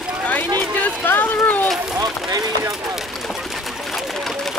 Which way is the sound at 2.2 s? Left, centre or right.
Right.